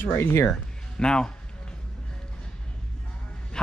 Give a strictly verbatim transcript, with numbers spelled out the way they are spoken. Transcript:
Right here. Now,